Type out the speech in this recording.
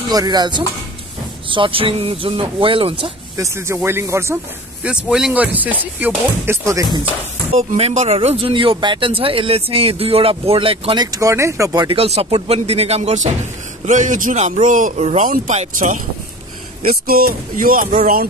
गरिरहेछौँ। सटरिङ जुन ओइल हुन्छ त्यसले चाहिँ ओइलिङ गर्छौँ। त्यस ओइलिङ गरिसकेपछि यो बोर्ड यस्तो देखिन्छ। मेम्बरहरू जुन यो ब्याटन छ यसले चाहिँ दुईवटा बोर्डलाई कनेक्ट गर्ने र भर्टिकल सपोर्ट पनि दिने काम गर्छ। र यो जुन हाम्रो राउन्ड पाइप छ यसको यो हाम्रो राउन्ड।